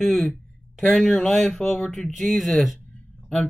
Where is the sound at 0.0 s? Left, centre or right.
Centre.